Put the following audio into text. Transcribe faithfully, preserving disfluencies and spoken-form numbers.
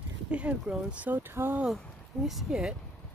They have grown so tall. Can you see it?